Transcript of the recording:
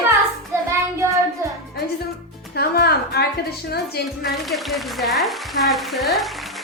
Bastı, ben gördüm. Önce tamam, arkadaşınız centilmenlik yapıyor, güzel. Kartı.